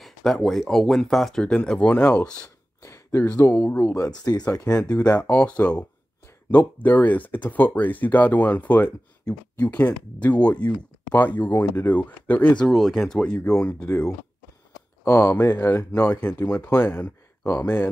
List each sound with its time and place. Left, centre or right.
0.0 s speech: centre
2.8 s a sound: left
3.3 s speech: left
4.1 s speech: left
4.9 s speech: centre
12.5 s speech: centre
15.0 s speech: left